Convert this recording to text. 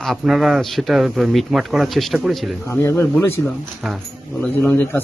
আপনারা সেটা মিটমাট করার চেষ্টা করেছিলেন? আমি একবার বলেছিলাম। হ্যাঁ। বলেছিলাম যে কাজ।